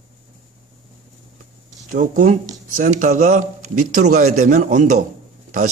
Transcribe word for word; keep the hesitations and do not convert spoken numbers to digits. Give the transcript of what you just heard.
조금 센터가 밑으로 가야 되면 under.